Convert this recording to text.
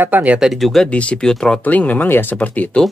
Kelihatan ya tadi juga di CPU throttling memang ya seperti itu.